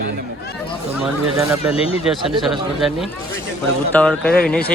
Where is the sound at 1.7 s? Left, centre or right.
Centre.